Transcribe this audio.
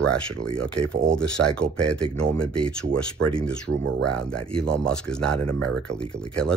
Rationally, okay, for all the psychopathic Norman Bates who are spreading this rumor around that Elon Musk is not in America legally. Okay,